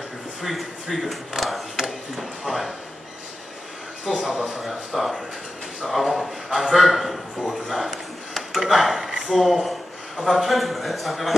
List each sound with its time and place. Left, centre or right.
0.4 s a man's voice: centre
1.3 s a sound: right
1.9 s speech: centre
4.3 s speech: centre
7.4 s a sound: centre
8.7 s speech: centre